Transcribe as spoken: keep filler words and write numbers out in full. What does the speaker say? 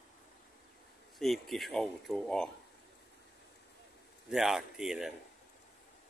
Szép kis autó a Deák téren.